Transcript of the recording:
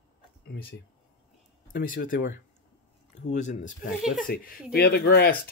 Let me see. Let me see what they were. Who was in this pack? Let's see. We have a grass.